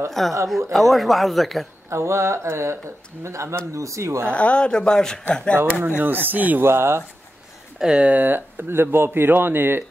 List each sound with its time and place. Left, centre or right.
0.2 s a man's voice: centre
1.9 s speech: right
4.3 s speech: left
5.7 s speech: right
6.6 s speech: right
7.8 s speech: centre
8.1 s speech: right